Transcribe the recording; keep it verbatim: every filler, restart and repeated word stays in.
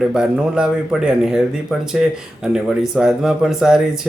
બહાર ન લાવવી પડે અને હેલ્ધી પણ છે અને વળી સ્વાદમાં પણ સારી છે.